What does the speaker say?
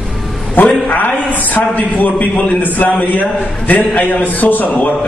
When I serve the poor people in the slum area, then I am a social worker.